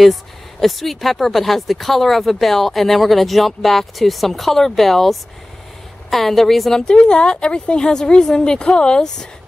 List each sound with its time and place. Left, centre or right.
0.0 s speech: centre
6.8 s a woman's voice: centre